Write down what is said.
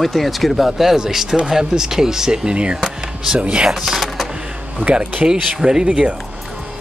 Only thing that's good about that is I still have this case sitting in here. So yes, we've got a case ready to go.